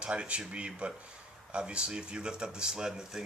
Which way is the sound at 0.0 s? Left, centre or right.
Centre.